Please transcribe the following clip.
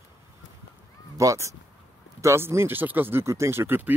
But doesn't mean just because they do good things they're good people.